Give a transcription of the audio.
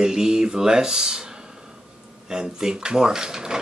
Believe less and think more.